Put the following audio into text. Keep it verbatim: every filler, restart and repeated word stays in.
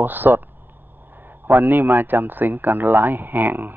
สถ วันนี้มาจำศีลกันหลายแห่ง